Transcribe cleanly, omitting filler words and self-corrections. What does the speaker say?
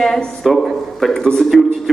Stop, tak to se ti určitě.